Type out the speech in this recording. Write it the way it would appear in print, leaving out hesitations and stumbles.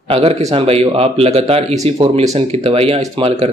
अगर किसान भाइयों आप लगातार इसी फॉर्मुलेशन की दवाइयाँ इस्तेमाल करते